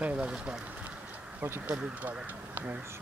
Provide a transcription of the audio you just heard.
Ela de cuadro. Coche perdi de cuadro.